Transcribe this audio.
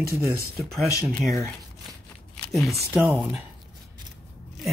Into this depression here in the stone.